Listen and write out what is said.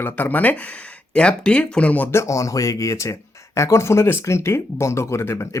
তার মানে অ্যাপটি ফোনের মধ্যে অন হয়ে গিয়েছে। এখন ফোনের স্ক্রিনটি বন্ধ করে দেবেন।